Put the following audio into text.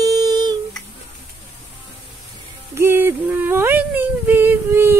Good morning, baby!